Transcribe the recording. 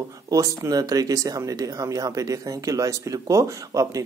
उस तरीके से हम यहाँ पे देख रहे हैं कि लुइस फिलिप को अपनी।